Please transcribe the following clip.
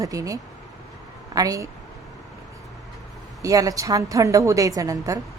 पद्धतीने आणि याला छान थंड होऊ द्यायचं नंतर.